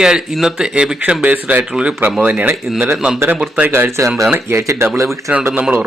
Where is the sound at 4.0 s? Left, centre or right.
Right.